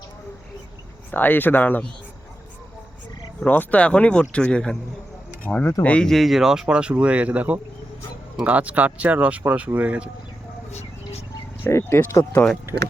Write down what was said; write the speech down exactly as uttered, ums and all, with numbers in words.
তাই এসে দাঁড়ালাম। রস তো এখনই পড়ছে ওই যে এখানে। হবে তো। এই যে এই যে রস পড়া শুরু হয়ে গেছে, দেখো গাছ কাটছে আর রস পড়া শুরু হয়ে গেছে। এই টেস্ট করতে হবে একটু।